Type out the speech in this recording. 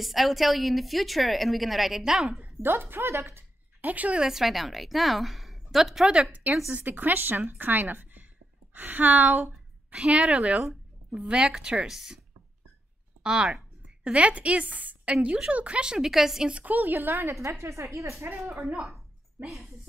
I will tell you in the future, and we're going to write it down. Dot product, actually, let's write down right now. Dot product answers the question, kind of, how parallel vectors are. That is an unusual question because in school you learn that vectors are either parallel or not. Math is